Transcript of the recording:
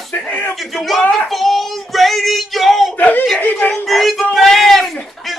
If you're looking for radio, it's gonna be the best.